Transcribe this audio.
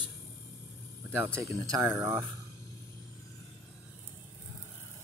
Without taking the tire off.